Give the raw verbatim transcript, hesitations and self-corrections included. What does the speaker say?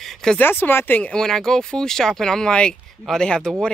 'Cause that's what my thing. When I go food shopping, I'm like, oh, they have the water.